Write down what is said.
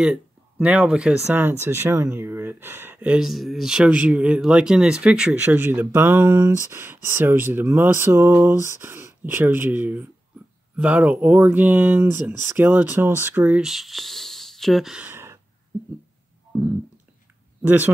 It now because science has shown you it. It shows you, like in this picture, it shows you the bones, it shows you the muscles, it shows you vital organs and skeletal structure. This one.